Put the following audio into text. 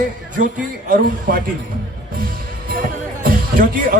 Jyoti Arun Patil. Jyoti.